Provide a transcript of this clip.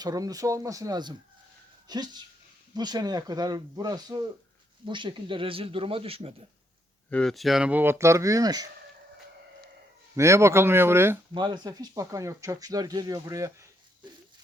Sorumlusu olması lazım. Hiç bu seneye kadar burası bu şekilde rezil duruma düşmedi. Evet, yani bu otlar büyümüş. Neye bakılmıyor buraya? Maalesef hiç bakan yok. Çöpçüler geliyor buraya.